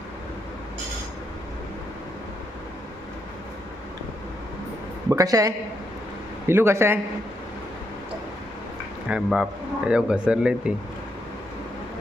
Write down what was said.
बघ कशा आहे पिलू, कशा आहे? अरे बाप, त्याच्यावर घसरले ते.